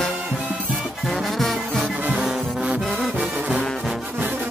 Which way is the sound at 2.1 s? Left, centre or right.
Centre.